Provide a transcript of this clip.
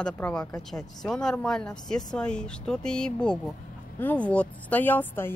Надо права качать. Все нормально, все свои. Что ты ей-богу. Ну вот, стоял, стоял.